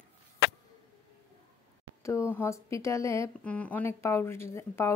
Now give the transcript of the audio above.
তো হসপিটালে অনেক পাউরুটি।